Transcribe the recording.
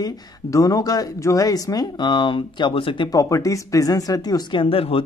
दोनों का जो है इसमें क्या बोल सकते हैं, प्रॉपर्टीज प्रेजेंस रहती है उसके अंदर।